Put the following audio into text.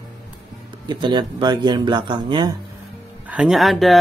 Kita lihat bagian belakangnya, hanya ada